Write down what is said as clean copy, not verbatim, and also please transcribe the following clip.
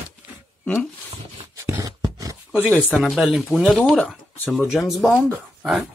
Così questa è una bella impugnatura, sembra James Bond, eh?